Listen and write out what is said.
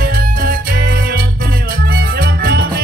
Hasta que Dios te levante. Levántame.